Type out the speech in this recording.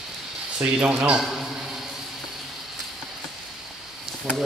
So you don't know. Whether